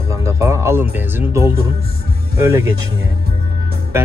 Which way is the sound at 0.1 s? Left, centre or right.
Centre.